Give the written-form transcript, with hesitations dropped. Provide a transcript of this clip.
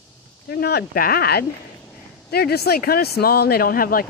They're not bad. They're just like kind of small and they don't have like